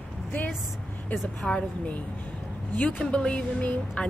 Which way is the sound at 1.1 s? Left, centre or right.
Centre.